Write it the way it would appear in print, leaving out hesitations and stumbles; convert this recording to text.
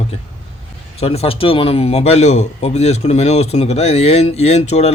Okay, చూడండి, first మనం mobile open చేసుకుంటే మెనూ వస్తుంది కదా, ఏం చూడాలి.